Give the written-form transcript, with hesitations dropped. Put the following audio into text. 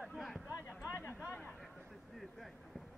Даня, Даня, Даня!